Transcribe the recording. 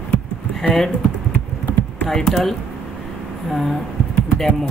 Head title demo.